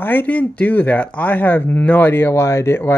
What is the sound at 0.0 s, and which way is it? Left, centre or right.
Speech, left.